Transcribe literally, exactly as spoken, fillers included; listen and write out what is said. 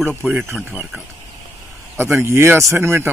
కూడా పోయేటువంటి వారు కాదు. అతనికి ఏ అసైన్మెంట్.